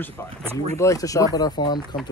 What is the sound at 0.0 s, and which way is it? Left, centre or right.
Speech, centre.